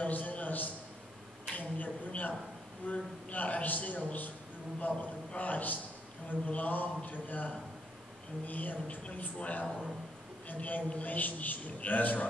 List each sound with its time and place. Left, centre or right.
0.0 s a sound: left
2.9 s a man's voice: left
8.8 s a man's voice: left